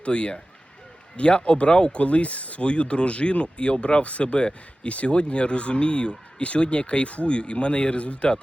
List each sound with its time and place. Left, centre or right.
0.0 s speech: left